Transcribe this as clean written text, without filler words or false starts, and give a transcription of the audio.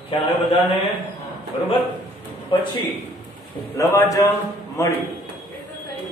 ખ્યાલ આવ્યો બધાને? બરોબર. પછી લવાજમ મળી.